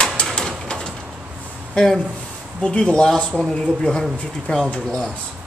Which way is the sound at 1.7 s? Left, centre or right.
Centre.